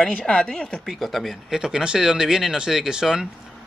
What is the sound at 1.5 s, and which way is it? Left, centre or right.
Speech, centre.